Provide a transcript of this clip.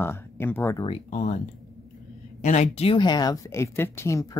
embroidery on. And I do have a 15%